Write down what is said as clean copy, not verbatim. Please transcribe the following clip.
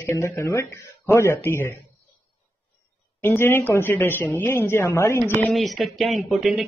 के अंदर कन्वर्ट हो जाती है। इंजीनियरिंग कंसिडरेशन, ये हमारी इंजीनियरिंग में इसका क्या इंपॉर्टेंट है,